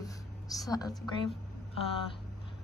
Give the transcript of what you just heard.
Grave.